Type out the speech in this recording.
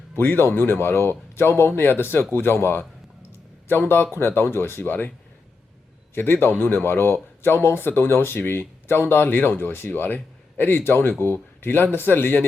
ဘူးသီးတောင်မြို့နယ်မှာတော့ကျောင်းပေါင်း219ကျောင်းမှာကျောင်းသား9000ကျော်ရှိပါတယ်။ရသေ့တောင်မြို့နယ်မှာတော့ကျောင်းပေါင်း13ကျောင်းရှိပြီးကျောင်းသား4000ကျော်ရှိပါတယ်။အဲ့ဒီကျောင်းတွေကိုဒီလ24ရက်နေ့။